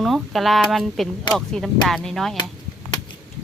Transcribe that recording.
เนาะกะลามันเป็นออกสีน้ำตาลน้อยๆไง